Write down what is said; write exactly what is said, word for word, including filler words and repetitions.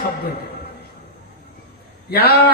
শব্দ এটা। ইয়া।